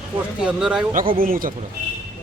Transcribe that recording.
પોસ્ટથી અંદર આવ્યો. રાખો બહુ ઊંચા થોડા.